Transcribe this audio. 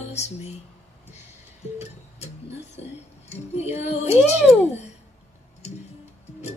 Owes me nothing. We owe each other.